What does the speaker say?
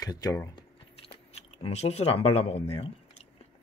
개쩔. 소스를 안 발라 먹었네요.